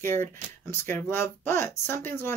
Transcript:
I'm scared of love, but something's going